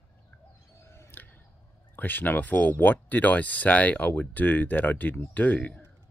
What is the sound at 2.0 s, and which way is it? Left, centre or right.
Speech, left.